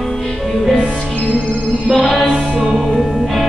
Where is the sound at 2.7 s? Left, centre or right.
Centre.